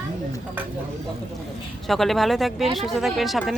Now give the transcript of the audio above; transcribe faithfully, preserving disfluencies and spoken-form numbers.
সকলে ভালো থাকবেন, সুস্থ থাকবেন, সাবধানে।